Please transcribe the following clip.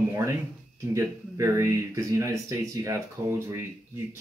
Morning can get very, because in the United States you have codes where you